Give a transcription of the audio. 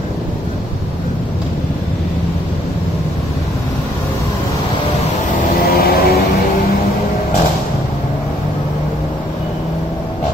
(no speech)